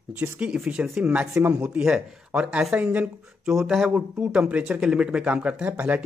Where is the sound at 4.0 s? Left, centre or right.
Right.